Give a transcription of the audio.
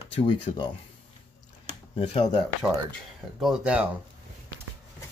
2 weeks ago. And it's held that charge. It goes down.